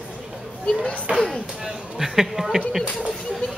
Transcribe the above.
You missed it. Why didn't you come a few minutes?